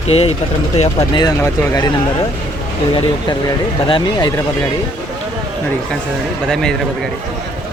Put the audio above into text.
K 29 F 1547 ಗಾಡಿ number. ಇದು ಗಾಡಿ ಹೋಗ್ತಾ ಇರೋದು ಗಾಡಿ ಬದಾಮಿ ಹೈದ್ರಾಬಾದ್ ಗಾಡಿ. ನೋಡಿ, ಕಾಣಿಸ್ತದೆ ನೋಡಿ, ಬದಾಮಿ ಹೈದ್ರಾಬಾದ್ ಗಾಡಿ.